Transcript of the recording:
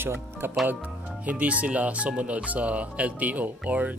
Kapag hindi sila sumunod sa LTO or